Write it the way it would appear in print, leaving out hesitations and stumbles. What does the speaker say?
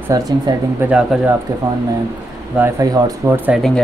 Searching setting पे जाकर जो आपके फ़ोन में wifi hotspot setting है।